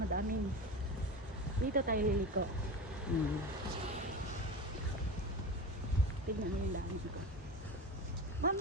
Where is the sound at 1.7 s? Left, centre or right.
Right.